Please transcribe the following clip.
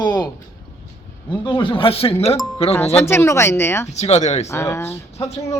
운동을 좀 할 수 있는 그런 공간도 산책로가 있네요. 비치가 되어 있어요. 아. 산책로.